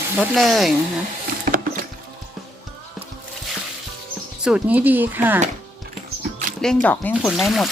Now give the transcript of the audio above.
ลดเลยนะคะ สูตรนี้ดีค่ะ เร่งดอกเร่งผลได้หมด